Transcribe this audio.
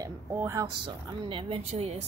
Old house, so I'm gonna eventually just.